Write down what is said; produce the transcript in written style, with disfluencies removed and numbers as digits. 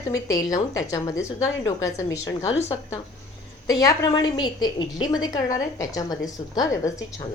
तुम्ही तेल लावून त्याच्यामध्ये सुद्धा हे ढोकळ्याचं मिश्रण घालू शकता. तर याप्रमाणे मी इथे इडलीमध्ये करणार आहे, त्याच्यामध्ये सुद्धा व्यवस्थित छान.